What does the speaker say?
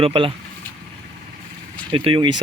Na pala. Ito yung isa.